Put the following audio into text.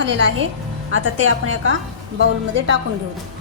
झालेलं आहे. आता ते आपण एका बाउलमध्ये टाकून घेऊ.